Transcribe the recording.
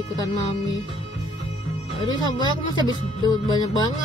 Ikutan mami. Aduh, samponya aku masih habis banyak banget.